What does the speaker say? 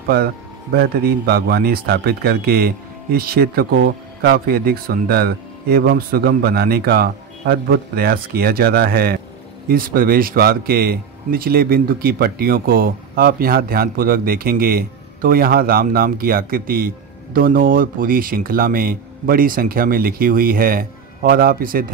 पर बेहतरीन बागवानी स्थापित करके इस क्षेत्र को काफ़ी अधिक सुंदर एवं सुगम बनाने का अद्भुत प्रयास किया जा रहा है। इस प्रवेश द्वार के निचले बिंदु की पट्टियों को आप यहाँ ध्यानपूर्वक देखेंगे तो यहाँ राम नाम की आकृति दोनों ओर पूरी श्रृंखला में बड़ी संख्या में लिखी हुई है और आप इसे।